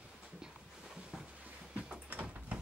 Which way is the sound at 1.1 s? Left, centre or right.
Centre.